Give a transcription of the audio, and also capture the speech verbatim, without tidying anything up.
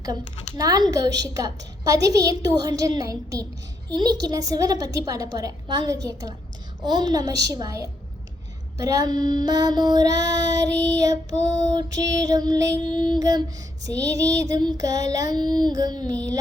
வணக்கம், நான் கௌஷிகா, பதிவு எண் two hundred nineteen. இன்னைக்கு நான் சிவனை பற்றி பாட போகிறேன். வாங்க கேட்கலாம். ஓம் நம சிவாய. பிரம்ம முராரிய போற்றிடும் லிங்கம் சிறிதும் கலங்கும்.